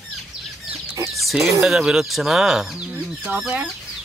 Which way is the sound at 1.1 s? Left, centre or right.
Centre.